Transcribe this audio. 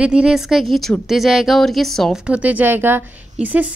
धीरे धीरे इसका घी छूटते जाएगा और ये सॉफ्ट होते जाएगा। इसे।